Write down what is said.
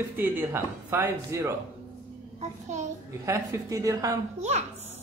50 dirham, 50. Okay. You have 50 dirham? Yes.